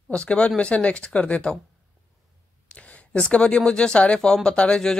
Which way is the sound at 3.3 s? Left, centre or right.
Left.